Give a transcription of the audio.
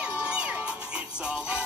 It's all.